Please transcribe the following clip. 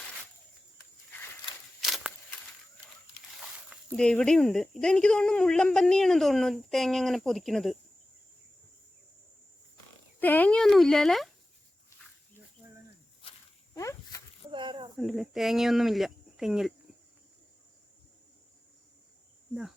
ഇത് എവിടെയുണ്ട്. ഇതെനിക്ക് തോന്നുന്നു മുള്ളം പന്നിയാണ് തോന്നുന്നു തേങ്ങ അങ്ങനെ പൊതിക്കണത്. തേങ്ങയൊന്നും ഇല്ല അല്ലേ? കണ്ടില്ലേ, തേങ്ങയൊന്നുമില്ല തെങ്ങിൽ. ഇതാ.